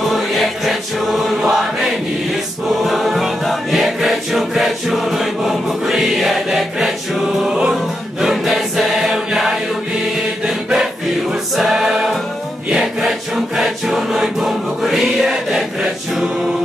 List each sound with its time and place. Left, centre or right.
0.1 s music: centre
2.8 s choir: centre
7.5 s music: centre
10.4 s choir: centre
13.6 s choir: centre